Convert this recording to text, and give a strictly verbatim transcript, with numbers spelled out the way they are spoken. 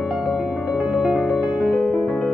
(no speech)